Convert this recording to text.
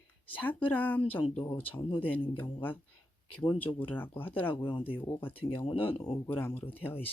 4g 정도 전후되는 경우가 기본적으로라고 하더라고요. 근데 요거 같은 경우는 5g으로 되어 있습니다.